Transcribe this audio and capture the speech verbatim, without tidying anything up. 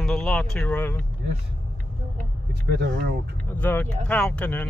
The Lahti Road. Yes. It's better road. The Yes. Falconen.